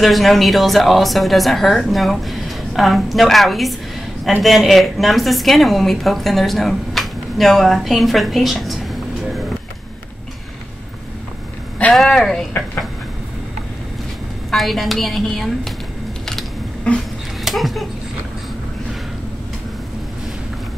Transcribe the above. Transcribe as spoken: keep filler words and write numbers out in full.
There's no needles at all, so it doesn't hurt, no, um, no owies. And then it numbs the skin, and when we poke, then there's no, no uh, pain for the patient. All right. Are you done being a ham?